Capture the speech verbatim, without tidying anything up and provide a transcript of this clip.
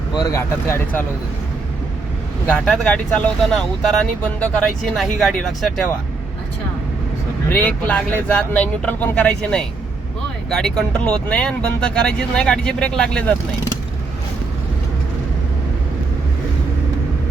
वर घाटात गाडी चालवतो. घाटात गाडी चालवताना उतारानी बंद करायची नाही गाडी, लक्षात ठेवा. अच्छा. ब्रेक लागले जात नाही, न्यूट्रल पण करायची नाही. होय. गाडी कंट्रोल होत नाही आणि बंद करायचीच नाही, गाडीचे ब्रेक लागले जात नाही.